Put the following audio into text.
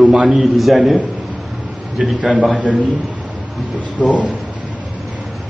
Rumah ni design dia jadikan bahagian ni untuk store.